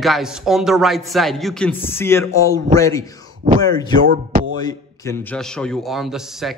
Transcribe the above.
Guys, on the right side, you can see it already where your boy can just show you on the second.